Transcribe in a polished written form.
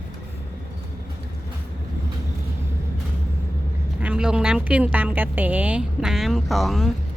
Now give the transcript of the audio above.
น้ำลงน้ำขึ้นตามกระแส น้ำของ